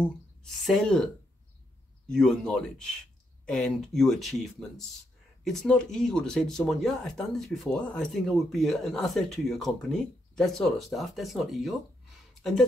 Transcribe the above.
Sell your knowledge and your achievements. It's not ego to say to someone, yeah, I've done this before. I think I would be an asset to your company. That sort of stuff. That's not ego. And